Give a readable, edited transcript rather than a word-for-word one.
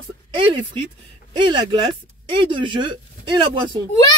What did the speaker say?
Et les frites, et la glace, et de jeux, et la boisson. Ouais.